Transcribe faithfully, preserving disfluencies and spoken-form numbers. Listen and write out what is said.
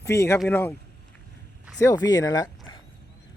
ฟี่ครับพี่น้อง เซลฟี่นั่นแหละ